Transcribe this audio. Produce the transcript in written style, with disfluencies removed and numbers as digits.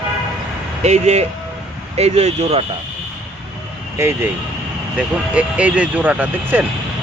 এই যে জোড়াটা, এই যে দেখুন, এই যে জোড়াটা দেখছেন?